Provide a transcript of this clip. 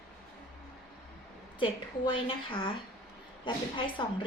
เจ็ดถ้วยนะคะ และเป็นไพ่สอง